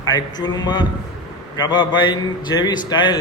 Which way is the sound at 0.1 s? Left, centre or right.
Centre.